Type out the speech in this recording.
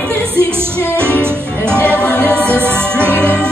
Is exchange and heaven is a street.